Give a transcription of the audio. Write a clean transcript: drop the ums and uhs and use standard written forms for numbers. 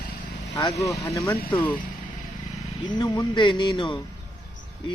ಹಾಗೂ ಹನುಮಂತು, ಇನ್ನು ಮುಂದೆ ನೀನು ಈ